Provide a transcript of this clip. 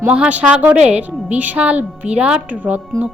মহাসাগরের বিশাল বিরাট রত্ন।